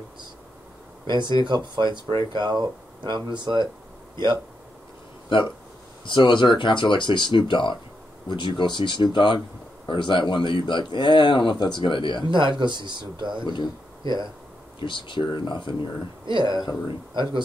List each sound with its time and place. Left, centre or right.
1.0 s speech: right
5.3 s speech: left
9.8 s speech: left
12.3 s speech: right
13.4 s speech: left
14.0 s speech: right
14.8 s speech: left
16.3 s speech: right